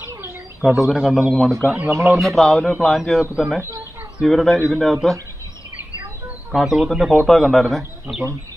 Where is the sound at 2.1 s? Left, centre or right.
Centre.